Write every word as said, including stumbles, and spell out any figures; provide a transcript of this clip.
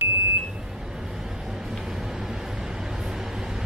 (no speech)